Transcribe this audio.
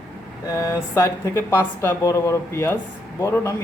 4 থেকে 5টা বড় বড় পেঁয়াজ, বড় না।